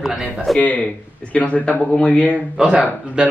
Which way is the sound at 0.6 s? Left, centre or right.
Left.